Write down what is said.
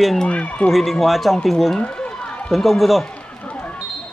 Của huyện Định Hóa trong tình huống tấn công vừa rồi.